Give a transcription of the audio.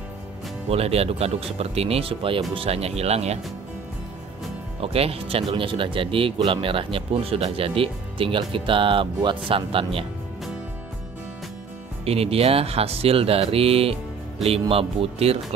Boleh diaduk-aduk seperti ini supaya busanya hilang ya. Oke, cendolnya sudah jadi, gula merahnya pun sudah jadi, tinggal kita buat santannya. Ini dia hasil dari 5 butir.